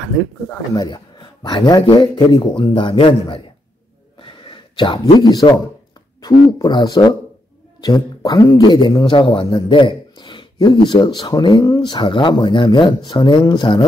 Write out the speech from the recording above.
않을 거다 이 말이야. 만약에 데리고 온다면 이 말이야. 자, 여기서 to 플러스 관계대명사가 왔는데 여기서 선행사가 뭐냐면 선행사는